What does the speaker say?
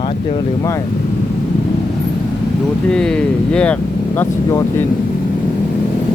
าเจอหรือไม่ อยู่ที่แยกรัชโยธิน